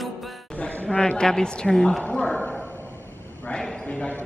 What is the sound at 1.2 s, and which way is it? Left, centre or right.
Speech, left.